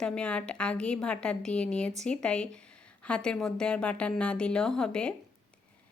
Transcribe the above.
তো আমি আগেই বাটার দিয়ে নিয়েছি, তাই হাতের মধ্যে আর বাটার না দিলেও হবে।